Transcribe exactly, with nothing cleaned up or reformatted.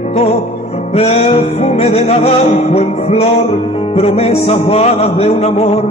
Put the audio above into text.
Perfume de naranjo en flor, promesas vanas de un amor.